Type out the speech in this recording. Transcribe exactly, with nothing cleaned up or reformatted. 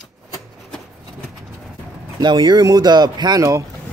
Now when you remove the panel,